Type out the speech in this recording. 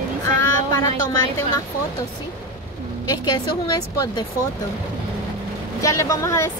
Ah, para tomarte una foto, sí. Es que eso es un spot de foto. Ya les vamos a decir.